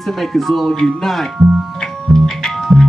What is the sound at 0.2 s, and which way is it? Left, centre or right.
Speech, centre.